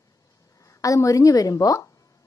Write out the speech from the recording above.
അത് മൊരിഞ്ഞു വരുമ്പോൾ